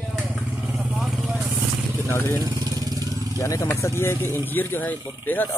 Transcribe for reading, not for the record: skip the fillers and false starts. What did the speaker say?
नाज़रीन, कहने का मकसद ये है कि इंजीर जो है बेहद।